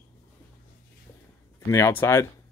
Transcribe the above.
From the outside,